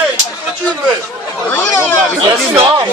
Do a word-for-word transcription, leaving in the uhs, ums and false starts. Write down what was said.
Wychodzimy! No.